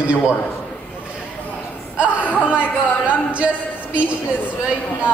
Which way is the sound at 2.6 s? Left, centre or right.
Right.